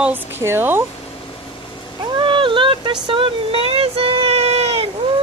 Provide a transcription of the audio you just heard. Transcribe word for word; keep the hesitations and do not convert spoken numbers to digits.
Kill. Oh, look, they're so amazing.